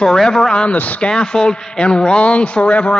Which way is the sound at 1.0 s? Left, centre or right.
Left.